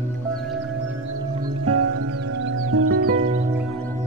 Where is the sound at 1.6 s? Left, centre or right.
Right.